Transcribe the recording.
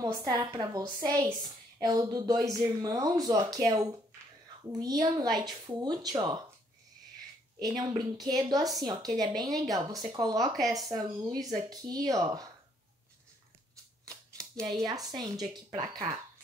Mostrar pra vocês é o do Dois Irmãos, ó, que é o Ian Lightfoot, ó. Ele é um brinquedo assim, ó, que ele é bem legal. Você coloca essa luz aqui, ó. E aí acende aqui pra cá.